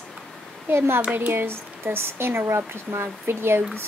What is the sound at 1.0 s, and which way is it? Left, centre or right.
Speech, right.